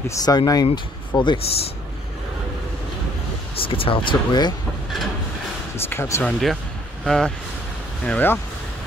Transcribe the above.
Is so named for this Scatata Weir. There's cabs around here. Here we are.